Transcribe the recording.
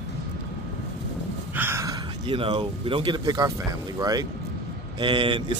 You know, we don't get to pick our family, right? And it's